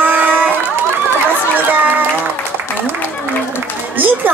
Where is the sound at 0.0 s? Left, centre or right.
Right.